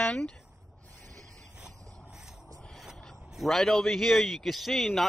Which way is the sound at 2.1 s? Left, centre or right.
Centre.